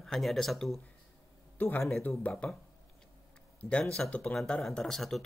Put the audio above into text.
Hanya ada satu Tuhan, yaitu Bapa, dan satu pengantara antara satu